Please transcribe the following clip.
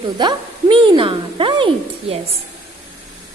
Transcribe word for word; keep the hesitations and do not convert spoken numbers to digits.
To the Minar, right? Yes.